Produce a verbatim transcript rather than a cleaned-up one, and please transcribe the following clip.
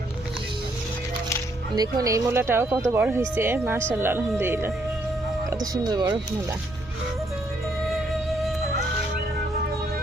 দেখুন এই মূলাটাও কত বড় হয়েছে, মাশাআল্লাহ, আলহামদুলিল্লাহ, কত সুন্দর বড় মূলা।